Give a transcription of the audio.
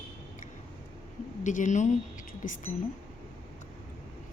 Design చూపిస్తాను.